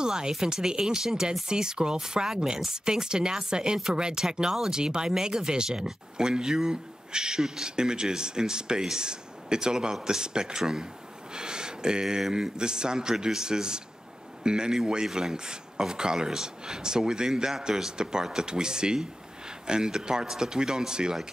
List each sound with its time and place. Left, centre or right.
0.0 s speech: centre
11.3 s a sound: centre
12.2 s speech: centre